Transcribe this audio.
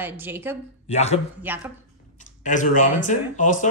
Jacob. Jakob. Ezra Robinson, All-Star.